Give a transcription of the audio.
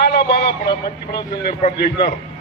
బాగా మంచి ప్రదర్శనలు ఏర్పాటు చేసినారు.